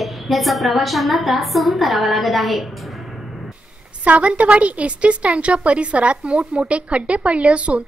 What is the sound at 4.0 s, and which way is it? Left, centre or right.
A woman's voice, right.